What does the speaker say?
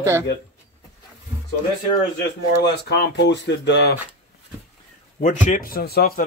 Okay. So this here is just more or less composted wood chips and stuff that